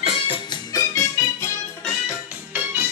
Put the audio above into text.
(no speech)